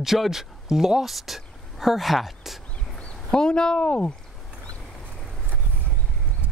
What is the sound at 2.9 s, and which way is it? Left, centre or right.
Speech, left.